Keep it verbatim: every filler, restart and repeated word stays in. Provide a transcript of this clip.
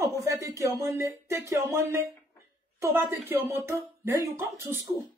Kò fẹ́ take care ọmọ ńlé, take care ọmọ ńlé. Tó bá take care ọmọ tán, then you come to school.